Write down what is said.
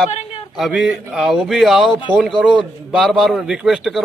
अभी वो भी आओ, फोन करो, बार बार रिक्वेस्ट करो।